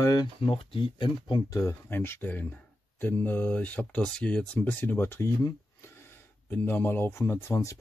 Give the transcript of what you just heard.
Noch die Endpunkte einstellen, denn ich habe das hier jetzt ein bisschen übertrieben. Bin da mal auf 120%